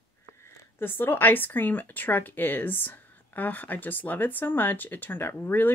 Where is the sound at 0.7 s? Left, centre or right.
Left.